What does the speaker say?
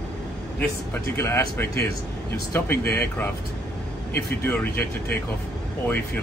This particular aspect is in stopping the aircraft if you do a rejected takeoff or if you